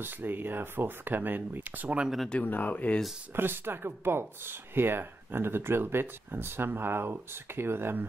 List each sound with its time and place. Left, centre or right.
0.0 s speech: right
2.4 s speech: left
3.3 s speech: right